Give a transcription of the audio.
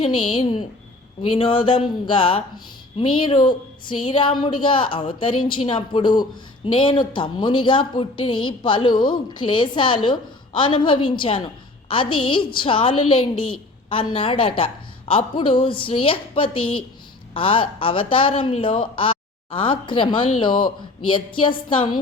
వినోదంగా, మీరు శ్రీరాముడిగా అవతరించినప్పుడు నేను తమ్మునిగా పుట్టి పలు క్లేశాలు అనుభవించాను, అది చాలులేండి అన్నాడట. అప్పుడు శ్రీయపతి ఆ అవతారంలో ఆ క్రమంలో వ్యత్యస్తం.